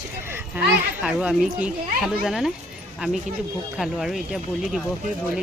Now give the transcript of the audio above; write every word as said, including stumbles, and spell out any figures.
আহ, আৰু আমি কি খালোঁ জানানে? আমি কিন্তু ভোগ খালোঁ আৰু এতিয়া বলি দিব, সেই বলি।